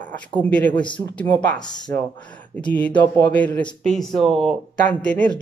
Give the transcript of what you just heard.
compiere quest'ultimo passo dopo aver speso tante energie.